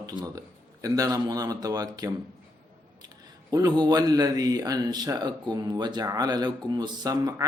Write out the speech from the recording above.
എന്താണ് ആ മൂന്നാമത്തെ വാക്യം? ഖുൽ ഹുവല്ലദീ അൻശഅകും വജഅല ലക്കുമുസ് സമഅ.